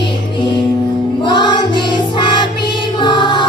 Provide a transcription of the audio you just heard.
Born this happy morning.